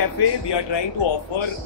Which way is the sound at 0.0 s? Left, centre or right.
Left.